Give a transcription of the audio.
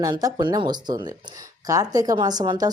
పుణ్యం వస్తుంది. కార్తీక మాసం అంతా.